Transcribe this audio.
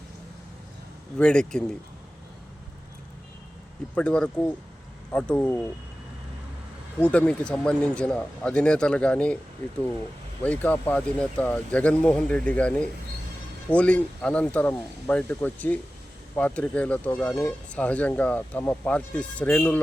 వేడెక్కింది. ఇప్పటి వరకు అటు కూటమికి సంబంధించిన అధినేతలు కానీ, ఇటు వైకాపా అధినేత జగన్మోహన్ రెడ్డి కానీ పోలింగ్ అనంతరం బయటకు వచ్చి పాత్రికేయులతో కానీ సహజంగా తమ పార్టీ శ్రేణుల్లో.